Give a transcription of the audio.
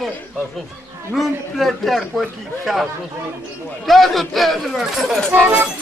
Nu-mi plătea codița. Da, du-te, dracu!